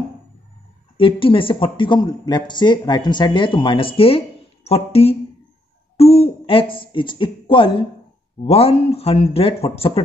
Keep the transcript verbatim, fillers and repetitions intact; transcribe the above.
eighty में से forty को हम लेफ्ट से right hand side ले आए तो माइनस के forty, two x is equal one hundred forty.